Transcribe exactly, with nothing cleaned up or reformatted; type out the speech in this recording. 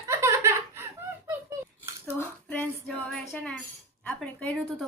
તો ફ્રેન્ડ્સ, જો હવે છે ને આપણે કર્યું હતું તો.